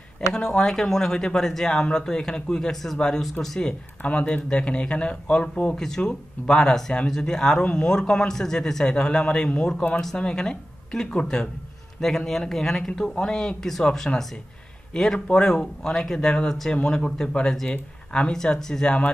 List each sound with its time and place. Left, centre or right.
0.3 s speech: centre